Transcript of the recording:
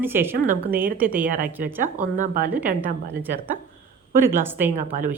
അതിനുശേഷം നമുക്ക് നേരത്തെ തയ്യാറാക്കി വെച്ച ഒന്നാം പാലും രണ്ടാം പാലും ചേർത്ത ഒരു ഗ്ലാസ് തേങ്ങാപ്പാൽ.